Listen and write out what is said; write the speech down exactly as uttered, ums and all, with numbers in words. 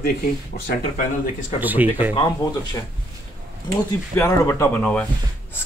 देखें और centre panel देखें, इसका दुपट्टे का काम बहुत अच्छा है, बहुत ही प्यारा दुपट्टा बना हुआ है।